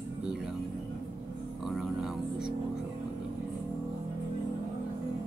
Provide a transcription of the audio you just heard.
Bilang kauna-unahang obispo sa.